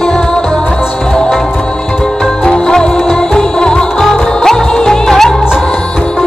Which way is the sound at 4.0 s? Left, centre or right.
Centre.